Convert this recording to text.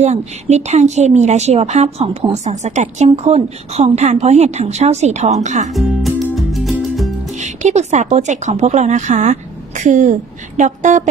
รื่องฤทธิ์ทางเคมีและชีวภาพของผงสารสกัดเข้มข้นของฐานเพาะเห็ดถั่งเช่าสีทองค่ะ ที่ปรึกษาโปรเจกต์ของพวกเรานะคะ คือ ดร.